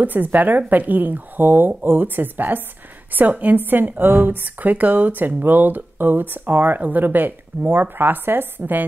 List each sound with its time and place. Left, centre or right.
0.0 s a woman's voice: right